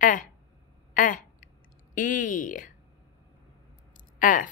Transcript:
E, E, E. F.